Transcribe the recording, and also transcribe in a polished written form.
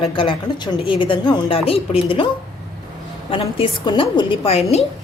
లేకుండా చూడండి ఈ విధంగా ఉండాలి. ఇప్పుడు ఇందులో మనం తీసుకున్న ఉల్లిపాయల్ని